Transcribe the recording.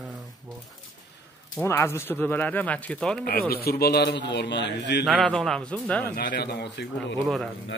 Uni asbest turbalari ham aytib ketavering bir Asbest turbalarimiz bor, mana 150. Nariyoqdan olamiz unda. Nariyoqdan olsak bo'laveradi. Bo'laveradi.